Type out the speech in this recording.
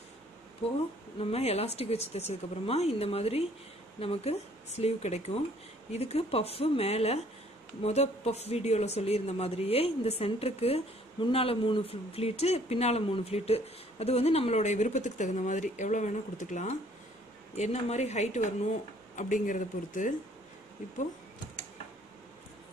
இப்போது நம்ம எலாஸ்டிக் வச்சு தைச்சதுக்கப்புறமா இந்த மாதிரி நமக்கு ஸ்லீவ் கிடைக்கும். இதுக்கு பஃப்பு மேலே மொதல் பஃப் வீடியோவில் சொல்லியிருந்த மாதிரியே இந்த சென்டருக்கு முன்னால் 3 ஃப்ளீட்டு, பின்னால் 3 ஃப்ளீட்டு, அது வந்து நம்மளுடைய விருப்பத்துக்கு தகுந்த மாதிரி எவ்வளோ வேணால் கொடுத்துக்கலாம். என்ன மாதிரி ஹைட் வரணும் அப்படிங்கிறத பொறுத்து. இப்போது.